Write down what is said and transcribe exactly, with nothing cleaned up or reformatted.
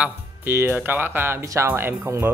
Thì các bác biết sao mà em không mở.